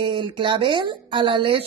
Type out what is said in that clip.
El clavel a la leche.